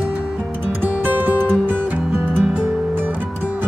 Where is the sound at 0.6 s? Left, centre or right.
Right.